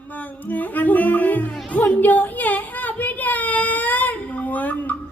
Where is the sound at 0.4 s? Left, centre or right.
Left.